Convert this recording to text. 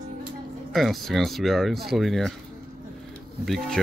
And since we are in Slovenia, big.